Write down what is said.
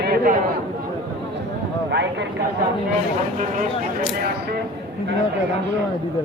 বাইকের কাছে। 30,000 টাকা দাম করে মানে।